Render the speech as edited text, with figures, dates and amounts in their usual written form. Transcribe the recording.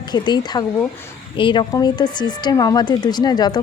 খেতেই থাকবো। এই রকমই তো সিস্টেম আমাদের দুজনের। যত।